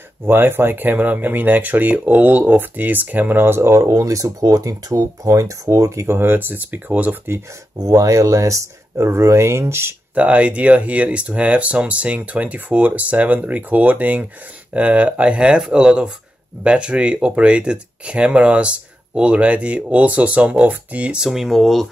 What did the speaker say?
Wi-Fi camera. I mean, actually all of these cameras are only supporting 2.4 gigahertz. It's because of the wireless range. The idea here is to have something 24/7 recording. I have a lot of battery operated cameras already, also some of the Zumimall.